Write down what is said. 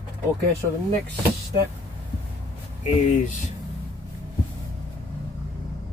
Okay, so the next step is